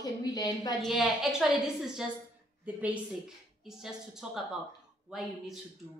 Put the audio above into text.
Can we learn? But yeah, actually this is just the basic. It's just to talk about why you need to do.